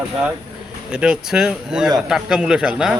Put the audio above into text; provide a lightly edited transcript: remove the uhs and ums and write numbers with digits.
এটা হচ্ছে টাটকা মূলা শাক না?